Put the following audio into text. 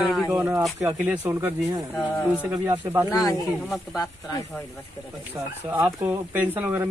कौन है आपके? अखिलेश सोनकर जी हैं, तो उनसे कभी आपसे बात नहीं हुई थी? हमर तो बात कराई भइल बस। अच्छा, आपको पेंशन वगैरह?